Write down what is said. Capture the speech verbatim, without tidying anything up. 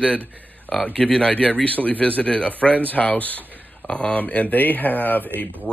Uh, give you an idea, I recently visited a friend's house, um, and they have a